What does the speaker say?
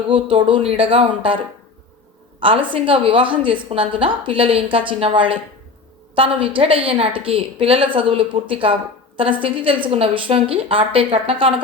తోడు నీడగా ఉంటారు. ఆలస్యంగా వివాహం చేసుకున్నందున పిల్లలు ఇంకా చిన్నవాళ్లే. తాను రిటైర్డ్ అయ్యే నాటికి పిల్లల చదువులు పూర్తి కావు. తన స్థితి తెలుసుకున్న విశ్వంకి ఆటే కట్న కానుక.